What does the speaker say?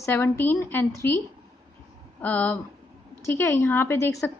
17 and 3, ठीक है। यहाँ पे देख सकते।